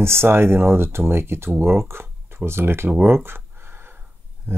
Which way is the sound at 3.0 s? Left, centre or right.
Right.